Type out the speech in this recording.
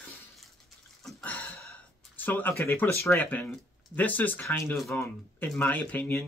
So, okay, they put a strap in. This is kind of, in my opinion,